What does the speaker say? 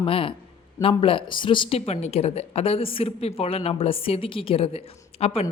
நம்மளை சிருஷ்டி பண்ணிக்கிறது, அதாவது சிற்பி போல் நம்மளை செதுக்கிக்கிறது. அப்போ.